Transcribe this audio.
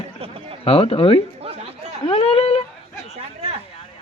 ಹೌದು. ಓಯ್, ಅಲ್ಲ, ಅಲ್ಲ, ಅಲ್ಲ.